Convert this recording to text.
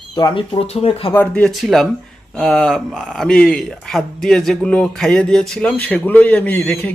তো আমি প্রথমে খাবার দিয়েছিলাম, আমি হাত দিয়ে যেগুলো খাইয়ে দিয়েছিলাম সেগুলোই আমি রেখে।